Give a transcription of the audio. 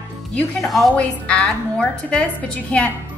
You can always add more to this, but you can't.